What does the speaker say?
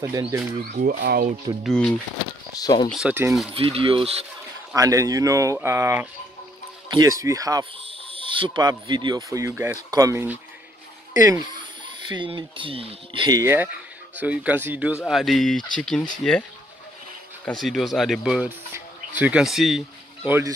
Then we go out to do some certain videos, and then, you know, yes, we have super video for you guys coming infinity. Yeah, so you can see those are the chickens here. You can see those are the birds. So you can see all these.